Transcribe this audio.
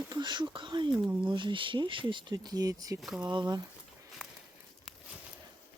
Пошукаємо, може, ще щось тут є цікаве.